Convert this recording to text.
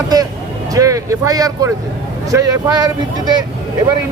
যে এফআইআর করেছে, সেই এফআইআর ভিত্তিতে এবারে।